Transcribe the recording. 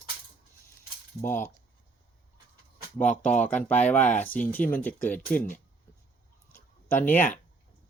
บอกต่อกันไปว่าสิ่งที่มันจะเกิดขึ้นเนี่ย ตอนเนี้ย